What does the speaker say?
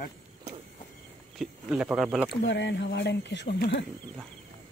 લે પકડ ભલે. બરાબર હવાડે કે શું.